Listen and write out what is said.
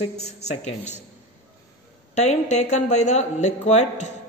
6 seconds. Time taken by the liquid.